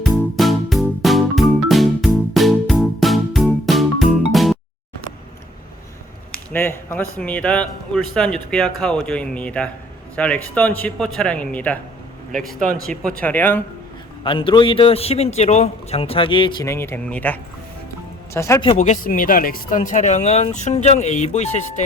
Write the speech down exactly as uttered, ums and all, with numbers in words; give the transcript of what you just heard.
네, 반갑습니다. 울산 유토피아 카 오디오입니다. 자, 렉스턴 지포 차량입니다. 렉스턴 지포 차량 안드로이드 십 인치로 장착이 진행이 됩니다. 자, 살펴보겠습니다. 렉스턴 차량은 순정 AV 시스템.